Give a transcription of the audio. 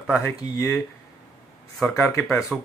है कि ये सरकार के पैसों।